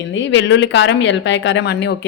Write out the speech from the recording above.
వెల్లుల్లి కారం, ఎల్లిపాయ కారం అన్నీ ఒకే.